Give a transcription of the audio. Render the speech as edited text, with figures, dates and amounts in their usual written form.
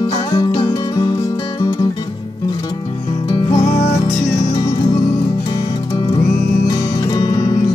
I don't want to ruin.